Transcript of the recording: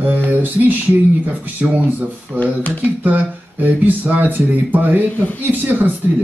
Священников, ксендзов, каких-то писателей, поэтов, и всех расстреляли.